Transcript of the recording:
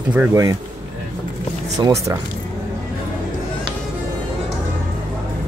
Com vergonha. Só mostrar.